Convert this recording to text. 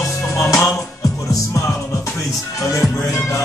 For my mama, I put a smile on her face. I let bread.